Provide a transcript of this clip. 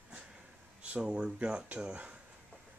So we've got